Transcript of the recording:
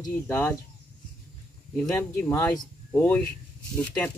De idade. Me lembro demais hoje do tempo.